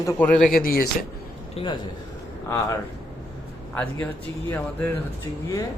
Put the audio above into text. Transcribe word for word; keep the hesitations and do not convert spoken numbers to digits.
তো করে রেখে দিয়েছে, ঠিক আছে। আর আজকে হচ্ছে গিয়ে আমাদের হচ্ছে গিয়ে।